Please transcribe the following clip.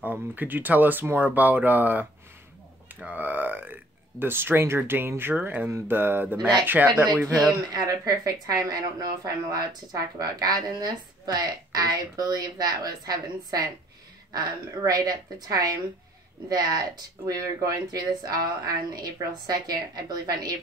Could you tell us more about the Stranger Danger and the mat chat that we've had? Came at a perfect time. I don't know if I'm allowed to talk about God in this, but I believe that was heaven sent. Right at the time that we were going through this all on April 2nd, I believe on April